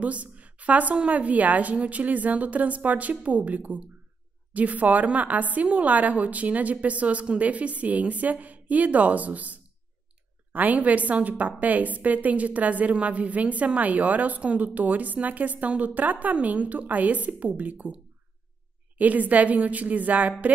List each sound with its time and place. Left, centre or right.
0.0 s a woman's voice: right
18.9 s a woman's voice: right